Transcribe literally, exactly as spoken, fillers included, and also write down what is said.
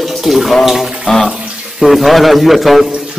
工厂啊，工厂上越装。